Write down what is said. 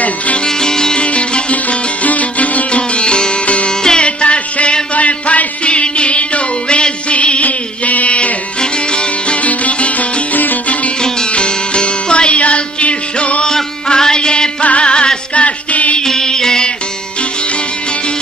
Te ta shevoj pajsyni në vezije. Po jallë ti shok, a je pas ka shtije.